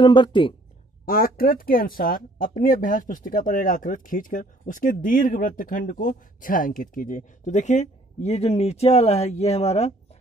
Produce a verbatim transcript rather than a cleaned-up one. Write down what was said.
Number तीन, आकृति के अनुसार अपनी अभ्यास पुस्तिका पर एक आकृति खींचकर उसके दीर्घ वृत्तखंड को छायांकित कीजिए। तो देखिए ये जो नीचे वाला है ये हमारा।